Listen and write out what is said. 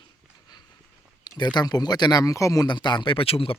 เดี๋ยวทางผมก็จะนำข้อมูลต่างๆ ไปประชุมกับ